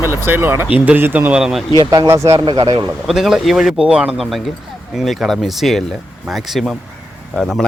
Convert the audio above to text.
Left സൈഡിലുമാണ് Indrajith എന്ന് പറയുന്ന ഈ 8ാം ക്ലാസ്സുകാരന്റെ കടയുള്ളത്. അപ്പോൾ നിങ്ങൾ ഈ വഴി പോവുകയാണെന്നുണ്ടെങ്കിൽ നിങ്ങൾ ഈ കട മിസ് ചെയ്യല്ലേ. മാക്സിമം നമ്മളെ.